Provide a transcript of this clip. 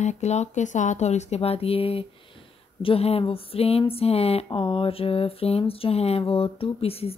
है क्लॉक के साथ। और इसके बाद ये जो हैं वो फ्रेम्स हैं और फ्रेम्स जो हैं वो 2 पीसेस।